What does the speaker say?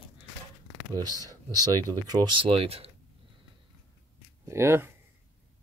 with the side of the cross slide. Yeah.